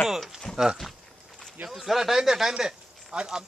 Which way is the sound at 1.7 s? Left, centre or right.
Centre.